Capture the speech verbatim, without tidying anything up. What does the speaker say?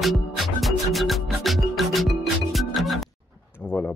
Voilà.